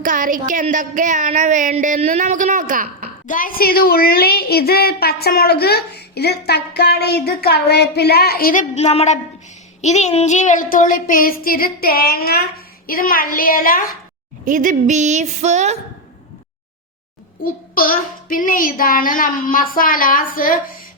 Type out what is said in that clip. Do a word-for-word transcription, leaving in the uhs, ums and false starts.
കറിക്ക് എന്തൊക്കെയാണ് വേണ്ടതെന്ന് നമുക്ക് നോക്കാം ഗൈസ്. ഇത് ഉള്ളി, ഇത് പച്ചമുളക്, ഇത് തക്കാളി, ഇത് കറിവേപ്പില, ഇത് നമ്മുടെ ഇത് ഇഞ്ചി വെളുത്തുള്ളി പേസ്റ്റ്, ഇത് തേങ്ങ, ഇത് മല്ലിയില, ഇത് ബീഫ്, ഉപ്പ്, പിന്നെ ഇതാണ് നം- മസാലാസ്.